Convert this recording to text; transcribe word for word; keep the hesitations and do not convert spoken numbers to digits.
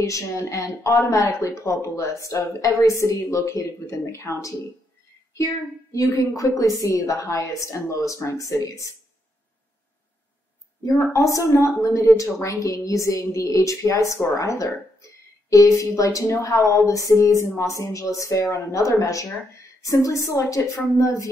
And automatically pull up a list of every city located within the county. Here, you can quickly see the highest and lowest ranked cities. You're also not limited to ranking using the H P I score either. If you'd like to know how all the cities in Los Angeles fare on another measure, simply select it from the